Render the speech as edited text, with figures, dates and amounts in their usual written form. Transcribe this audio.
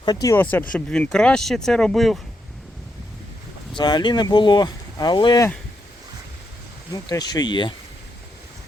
Хотілося б, щоб він краще це робив. Взагалі не було, але, ну, те, що є.